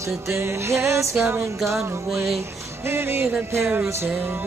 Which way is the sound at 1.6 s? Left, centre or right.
Right.